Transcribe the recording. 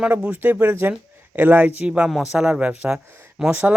আপনারা বুঝতেই পেরেছেন, এলাইচি বা মশলার ব্যবসা। মশলা।